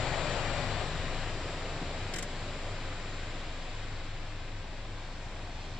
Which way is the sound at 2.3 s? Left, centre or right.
Centre.